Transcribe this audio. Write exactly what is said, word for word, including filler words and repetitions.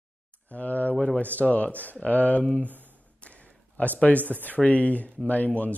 Uh, where do I start? Um, I suppose the three main ones.